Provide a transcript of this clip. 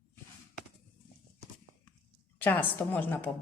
Часто можна побачити.